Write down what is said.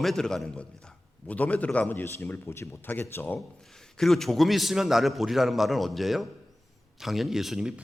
들어가는 겁니다. 무덤에 들어가면 예수님을 보지 못하겠죠. 그리고 조금 있으면 나를 보리라는 말은 언제예요? 당연히 예수님이